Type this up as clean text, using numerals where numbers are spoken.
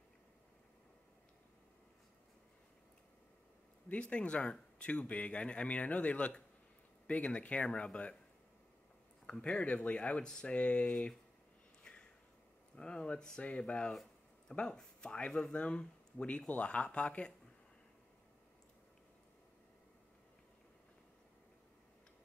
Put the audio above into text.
These things aren't too big. I mean, I know they look big in the camera, but comparatively, I would say, well, let's say about 5 of them would equal a Hot Pocket.